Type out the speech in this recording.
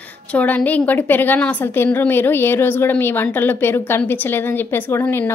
చూడండి, ఇంకోటి పెరుగన్నం అసలు తినరు మీరు, ఏ రోజు కూడా మీ వంటల్లో పెరుగు కనిపించలేదని చెప్పేసి కూడా నిన్న.